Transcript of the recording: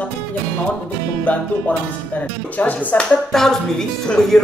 Tapi punya kemauan untuk membantu orang di sekitarnya. Challenge accepted, kita harus milih superhero.